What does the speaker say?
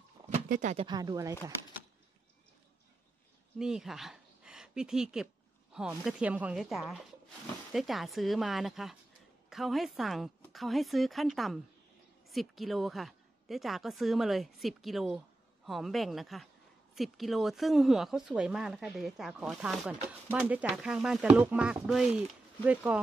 เจ๊จ๋าจะพาดูอะไรค่ะ นี่ค่ะ วิธีเก็บหอมกระเทียมของเจ๊จ๋า เจ๊จ๋าซื้อมานะคะ เขาให้ซื้อขั้นต่ำ10 กิโลค่ะ เจ๊จ๋าก็ซื้อมาเลย10 กิโล หอมแบ่งนะคะ10 กิโล ซึ่งหัวเขาสวยมากนะคะ เดี๋ยวเจ๊จ๋าขอทางก่อน บ้านเจ๊จ๋าข้างบ้านจะรกมากด้วยกอง